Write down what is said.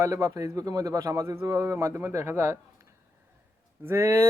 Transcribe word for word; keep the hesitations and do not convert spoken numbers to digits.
বা ফেসবুকের মধ্যে বা সামাজিক যোগাযোগের মাধ্যমে দেখা যায় যে।